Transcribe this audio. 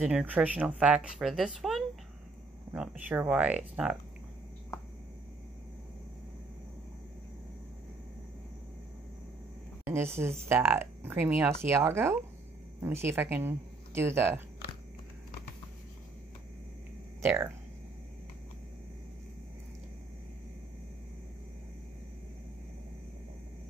The nutritional facts for this one. I'm not sure why it's not. And this is that creamy Asiago. Let me see if I can do the, there.